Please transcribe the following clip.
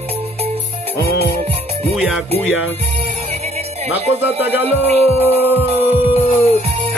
Oh, kuya kuya. Makosa Tagalo.